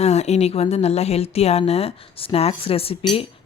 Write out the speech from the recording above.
இன்றைக்கி வந்து நல்லா ஹெல்த்தியான ஸ்நாக்ஸ் ரெசிபி.